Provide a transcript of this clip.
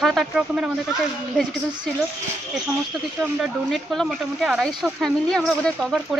7-8 রকমের আমাদের কাছে ভেজিটেবলস ছিল, এ সমস্ত কিছু আমরা ডোনেট করলাম। মোটামুটি 250 ফ্যামিলি আমরা বোধহয় কভার করে।